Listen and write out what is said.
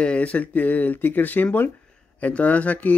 Es el ticker symbol. Entonces aquí.